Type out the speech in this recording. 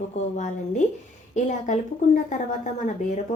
కలుపుకోవాలండి. ఇలా కలుపుకున్న తర్వాత మన బీరపొడి.